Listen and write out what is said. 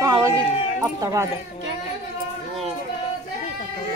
आवेगी हफ्ता बाद।